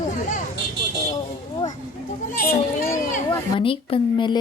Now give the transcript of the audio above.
ಮನೆಗೆ ಬಂದಮೇಲೆ.